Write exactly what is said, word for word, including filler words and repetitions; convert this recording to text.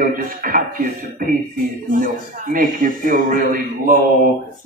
They'll just cut you to pieces and they'll make you feel really low.